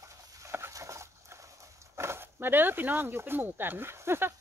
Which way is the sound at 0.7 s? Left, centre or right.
Right.